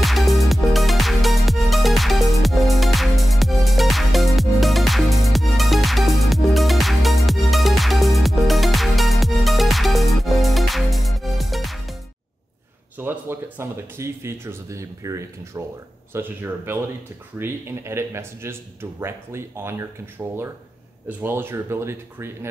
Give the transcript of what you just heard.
So let's look at some of the key features of the Emperia controller, such as your ability to create and edit messages directly on your controller, as well as your ability to create and